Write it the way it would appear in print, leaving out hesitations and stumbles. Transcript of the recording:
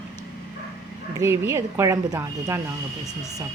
Gravy, அது குழம்பு தான். அதுதான் நாங்கள் பிசைஞ்சு சாப்பிட்டோம்.